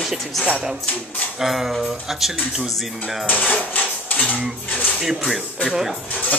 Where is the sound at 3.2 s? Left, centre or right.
Left.